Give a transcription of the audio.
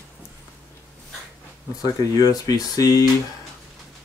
Looks like a USB-C.